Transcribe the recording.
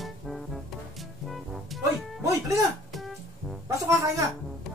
Hoy, boy, halika! Pasok ka, kain ka!